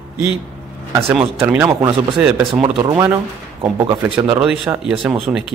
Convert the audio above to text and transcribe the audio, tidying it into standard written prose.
Y terminamos con una super serie de peso muerto rumano, con poca flexión de rodilla, y hacemos un